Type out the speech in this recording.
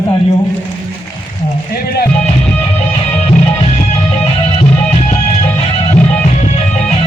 તાળીઓ. હા, એ બેટા.